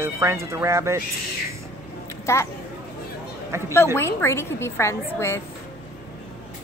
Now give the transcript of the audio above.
Friends with the rabbit. That. But I could be either. Wayne Brady could be friends with.